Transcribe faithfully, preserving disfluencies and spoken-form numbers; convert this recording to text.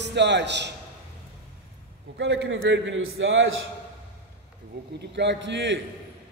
Velocidade. Colocando aqui no verde velocidade, eu vou cutucar aqui.